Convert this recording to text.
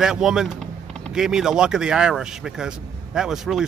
That woman gave me the luck of the Irish because that was really